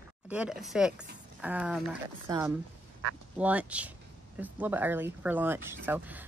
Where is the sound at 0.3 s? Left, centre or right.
Centre.